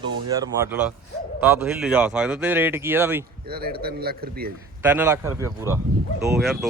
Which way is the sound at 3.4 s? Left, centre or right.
Right.